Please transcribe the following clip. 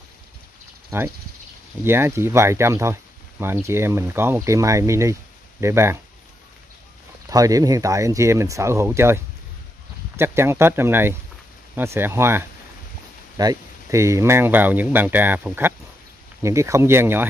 Đấy, giá chỉ vài trăm thôi mà anh chị em mình có một cây mai mini để bàn. Thời điểm hiện tại anh chị em mình sở hữu chơi, chắc chắn Tết năm nay nó sẽ hoa. Đấy, thì mang vào những bàn trà phòng khách, những cái không gian nhỏ.